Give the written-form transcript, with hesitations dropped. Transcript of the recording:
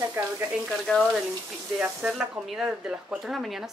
Encargado de hacer la comida desde las 4 de la mañana.